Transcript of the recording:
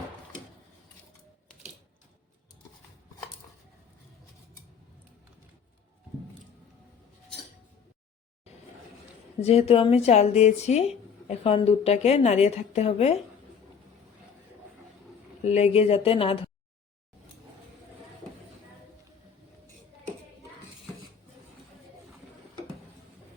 যেহেতু আমি চাল দিয়েছি, এখন দুধটাকে নাড়িয়ে থাকতে হবে, লেগে যাতে না।